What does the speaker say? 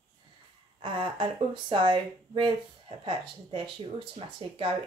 And also with a purchase of this, you automatically go